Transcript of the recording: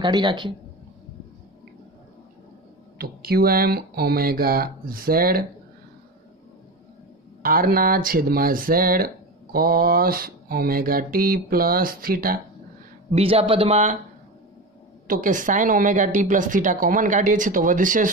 કાઢી રાખીએ તો ક્યુ એમ ઓમેગા ઝેડ આરના છેદમાં Z cos omega t plus theta. બીજા પદમાં તો કે sine omega t plus theta common કાઢીએ છીએ, તો વધશે.